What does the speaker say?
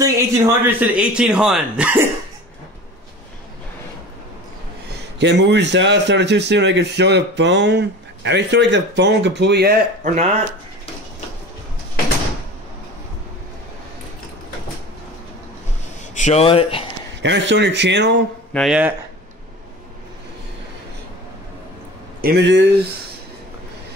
1800 to 1800. Get movies out started too soon. I can show the phone. Have I showed like the phone completely yet or not? Show it. Can I show your channel? Not yet. Images.